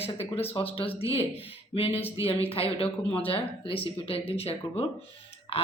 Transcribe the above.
সাথে করে sauce toss দিয়ে মেয়োনিজ দিয়ে আমি খাই, ওটাও খুব মজার। রেসিপিটা একদিন শেয়ার করবো।